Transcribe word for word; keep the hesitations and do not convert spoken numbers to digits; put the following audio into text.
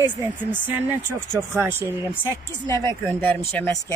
Prezidentimiz, səndən çox-çox xahiş edirəm. Səkkiz nəvə göndərmişəm əsgərə.